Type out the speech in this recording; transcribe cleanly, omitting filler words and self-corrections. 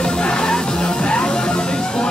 Back to back.